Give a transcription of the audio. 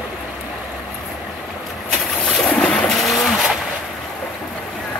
(no speech)